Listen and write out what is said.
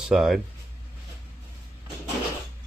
Side.